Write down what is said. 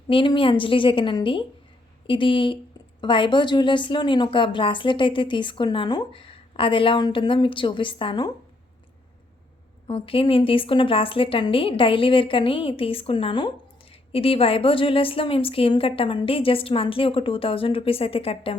నేను మీ అంజలి జగన్ అండి. ఇది వైభవ్ జ్యువెలర్స్లో నేను ఒక బ్రాస్లెట్ అయితే తీసుకున్నాను. అది ఎలా ఉంటుందో మీకు చూపిస్తాను. ఓకే, నేను తీసుకున్న బ్రాస్లెట్ అండి, డైలీ వేర్ కని తీసుకున్నాను. ఇది వైభవ్ జ్యువెలర్స్లో మేము స్కీమ్ కట్టామండి. జస్ట్ మంత్లీ ఒక 2000 రూపీస్ అయితే కట్టాము.